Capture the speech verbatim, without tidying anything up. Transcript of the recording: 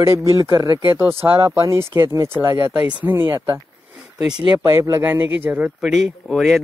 बड़े बिल कर रखे तो सारा पानी इस खेत में चला जाता, इसमें नहीं आता, तो इसलिए पाइप लगाने की ज़रूरत पड़ी। और ये।